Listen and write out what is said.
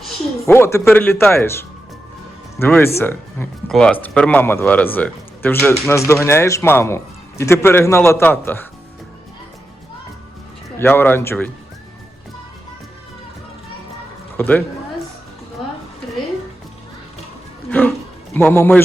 О, ти перелітаєш. Дивися. Клас, тепер мама два рази. Ти вже наздоганяєш маму. І ти перегнала тата. Я оранжевий. Ходи. Раз, два, три. Мама майже.